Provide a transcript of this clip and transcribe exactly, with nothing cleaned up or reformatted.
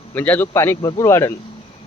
म्हणजे अजून पाणी भरपूर वाढन.